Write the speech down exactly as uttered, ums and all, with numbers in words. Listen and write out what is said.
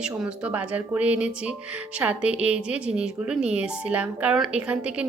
সমস্ত বাজার করে এনেছি, সাথে এই যে জিনিসগুলো নিয়ে এসেছিলাম, কারণ এখান থেকে।